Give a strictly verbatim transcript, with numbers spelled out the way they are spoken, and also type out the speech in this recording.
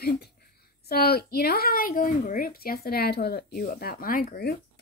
So, you know how I go in groups? Yesterday I told you about my group.